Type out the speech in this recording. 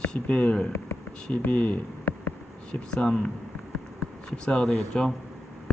11, 12, 13, 14가 되겠죠.